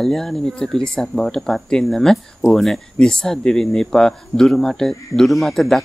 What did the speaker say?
කල්යාණ මිත්‍ර පිරිසක් බවට පත් වෙන්නම ඕන. නිස්සද්ද වෙන්න එපා. දුරුමත.